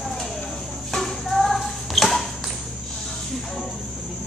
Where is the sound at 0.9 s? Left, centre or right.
Centre.